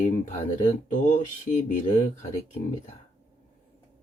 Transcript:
바늘은 또 12를 가리킵니다.